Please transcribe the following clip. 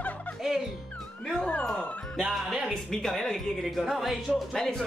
¡Ey! ¡No! Nah, mira que Mica, mirá lo que quiere que le corte. No, ey, yo Dale.